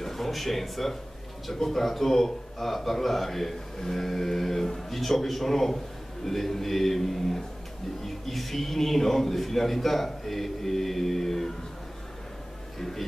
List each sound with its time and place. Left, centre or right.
0.0 s a man's voice: centre
12.7 s speech: centre